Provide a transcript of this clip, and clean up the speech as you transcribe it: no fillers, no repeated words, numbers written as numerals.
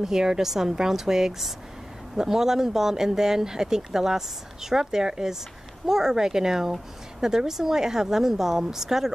Here, there's some brown twigs, more lemon balm, and then I think the last shrub there is more oregano. Now the reason why I have lemon balm scattered